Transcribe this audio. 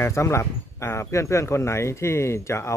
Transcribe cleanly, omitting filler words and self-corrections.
สำหรับ เพื่อนๆคนไหนที่จะเอา